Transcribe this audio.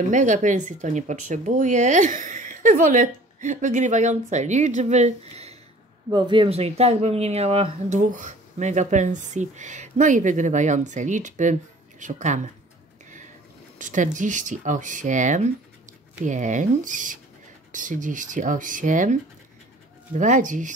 Mega pensji to nie potrzebuję. Wolę wygrywające liczby, bo wiem, że i tak bym nie miała dwóch megapensji. No i wygrywające liczby szukamy. 48, 5, 38, 20.